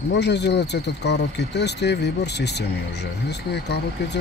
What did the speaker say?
Можно сделать этот короткий тест и выбор системы уже. Если короткий.